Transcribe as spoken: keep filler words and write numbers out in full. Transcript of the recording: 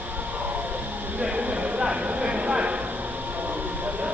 เรื่อยๆเรื่อยๆได้เรื่อยๆได้